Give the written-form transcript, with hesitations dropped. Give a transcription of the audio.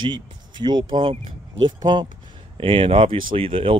Jeep fuel pump, lift pump, and obviously the